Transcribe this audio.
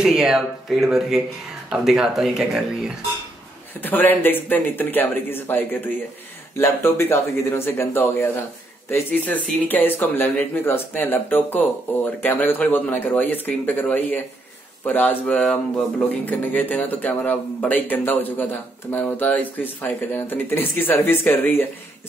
रही है अब पेट भर के। अब दिखाता हूँ ये क्या कर रही है। तो फ्रेंड देख सकते हैं नितिन कैमरे की सफाई कर रही है। लैपटॉप भी काफी दिनों से गंदा हो गया था, तो इस चीज से सीन क्या है, इसको हम लैमिनेट में करवा सकते हैं लैपटॉप को, और कैमरे को थोड़ी बहुत मना करवाई है, स्क्रीन पे करवाई है। पर आज हम ब्लॉगिंग करने गए थे ना, तो कैमरा बड़ा ही गंदा हो चुका था, तो मैं होता इसकी सफाई कर देना, तो नितिन इसकी सर्विस कर रही है।